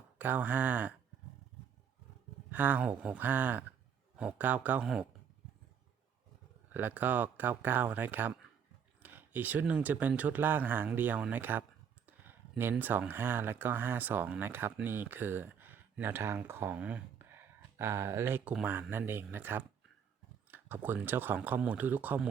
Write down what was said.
95 56 65 69 96 แล้วก็ 99 นะครับ อีกชุดหนึ่งจะเป็นชุดล่างหางเดียวนะครับ เน้น 25 แล้วก็ 52 นะครับ นี่คือแนวทางของเลขกุมารนั่นเองนะครับ ขอบคุณเจ้าของข้อมูลทุกๆข้อมูล